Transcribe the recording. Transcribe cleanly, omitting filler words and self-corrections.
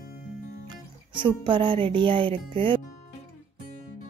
சூப்பராக ரெடியாக இருக்குது.